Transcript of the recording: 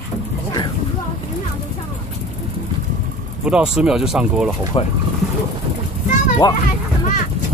不到10秒就上了。不到10秒就上锅了，好快！哇！